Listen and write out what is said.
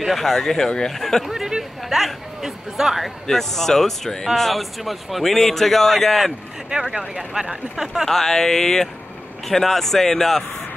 That is bizarre. It's so strange. That was too much fun. We need to go again. Never going again. Why not? I cannot say enough.